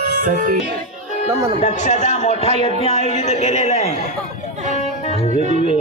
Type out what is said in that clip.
सती दक्षता मोठा यज्ञ आयोजित केलेला आहे. भव्य दिव्य.